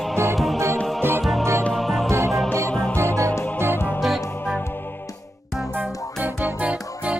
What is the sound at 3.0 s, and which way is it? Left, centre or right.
Music, right.